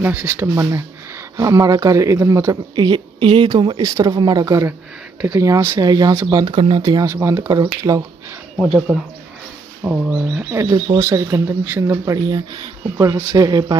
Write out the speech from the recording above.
ना सिस्टम बना है हमारा घर इधर, मतलब यही तो इस तरफ हमारा घर है, ठीक है। यहाँ से है, यहाँ से बंद करना तो यहाँ से बंद करो, चलाओ, मौजा करो। और इधर बहुत सारी गंदम शंदम पड़ी है, ऊपर से।